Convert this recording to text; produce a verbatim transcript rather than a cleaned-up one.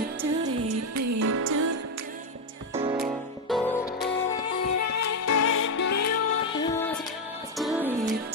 Two, three, two.